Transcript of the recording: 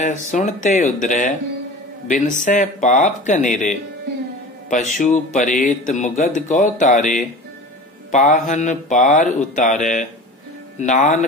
सुनते उधरै बिनसै पाप कनेरे। पशु परेत मुगध को तारे, पाहन पार उतारै। नानक।